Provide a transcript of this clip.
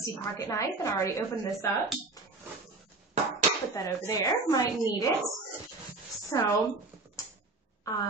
Pocket knife, and I already opened this up. Put that over there. Might need it. So,